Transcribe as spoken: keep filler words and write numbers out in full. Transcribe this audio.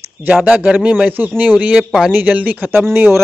ज़्यादा गर्मी महसूस नहीं हो रही है, पानी जल्दी ख़त्म नहीं हो रहा।